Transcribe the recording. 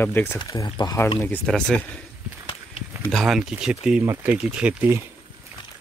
आप देख सकते हैं पहाड़ में किस तरह से धान की खेती, मक्के की खेती।